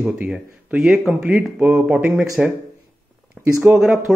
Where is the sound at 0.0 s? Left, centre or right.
Centre.